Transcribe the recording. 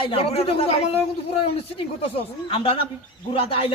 তোরা দুটো কিন্তু আমার লগে কিন্তু পুরো সিটিং করতেছস। আমরা না বুড়া।